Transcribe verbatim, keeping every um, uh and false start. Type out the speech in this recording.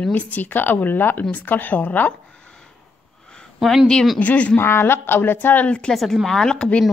المستيكه اولا المسكه الحرة، وعندي جوج معالق اولا حتى ثلاثة المعالق بين.